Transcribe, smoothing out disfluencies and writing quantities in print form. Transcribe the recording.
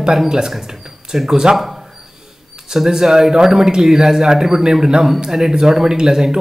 parentClass constructor. So it goes up. So this it automatically, it has an attribute named num, and it is automatically assigned to